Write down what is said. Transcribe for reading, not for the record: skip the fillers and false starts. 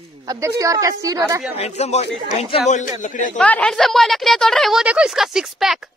अब देखते हैं और क्या सीन होता है। Handsome boy, handsome boy लकड़ियां। और हैंडसम बॉय लकड़ियां तोड़ रहे हैं, वो देखो इसका सिक्स पैक।